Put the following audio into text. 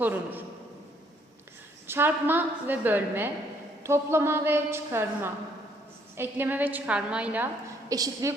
Korunur. Çarpma ve bölme, toplama ve çıkarma, ekleme ve çıkarmayla eşitliği.